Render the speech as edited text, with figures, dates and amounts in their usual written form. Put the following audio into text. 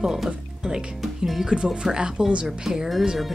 Of like, you know, you could vote for apples or pears or